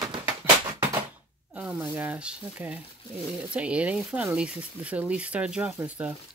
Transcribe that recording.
Oh my gosh. Okay. I tell you, it ain't fun, Lisa. So Lisa start dropping stuff.